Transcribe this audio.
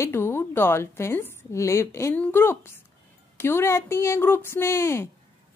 Do dolphins live in groups? क्यों रहती हैं ग्रुप्स में?